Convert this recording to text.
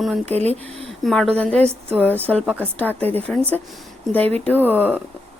ಒಂದು ಕೈಲಿ ಮಾಡೋದಂದರೆ ಸ್ವಲ್ಪ ಕಷ್ಟ ಆಗ್ತಾಯಿದೆ ಫ್ರೆಂಡ್ಸ್. ದಯವಿಟ್ಟು.